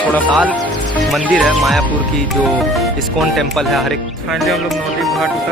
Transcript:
थोड़ा लाल मंदिर है मायापुर की, जो इस्कॉन टेम्पल है। हर एक फाइनली हम लोग नवद्वीप घाट उतर।